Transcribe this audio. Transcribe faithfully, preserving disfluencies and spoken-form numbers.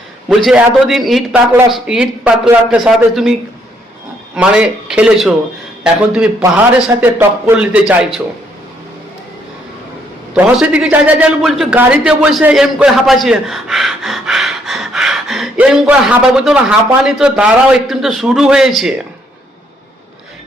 বলছে এতদিন ইট পাকলা ইট পাটলাকে সাথে তুমি মানে খেলেছো, এখন তুমি পাহাড়ের সাথে টক্কর নিতে চাইছো। তখন সেদিকে চাচা যান বলছে গাড়িতে বসে এম করে হাঁপাচ্ছে, এম করে হাঁপা বলতে হাঁপানি তো দাঁড়াও, একটু তো শুরু হয়েছে।